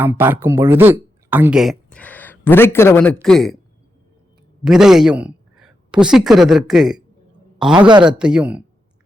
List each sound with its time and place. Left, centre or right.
0.0 s speech: centre
4.6 s speech: centre
7.8 s speech: centre
8.2 s speech: centre